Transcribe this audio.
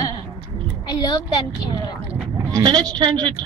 I love them carrots. Spinach turns your